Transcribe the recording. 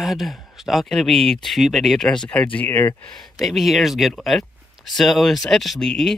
There's not going to be too many interesting cards here. Maybe here's a good one. So essentially,